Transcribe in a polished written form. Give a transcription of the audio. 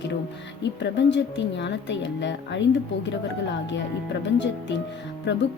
இப்பிரபஞ்சத்தின் ஞானத்தையல்ல, அழிந்து போகிறவர்களாகிய இப்பிரபஞ்சத்தின் பிரபுக்களின்.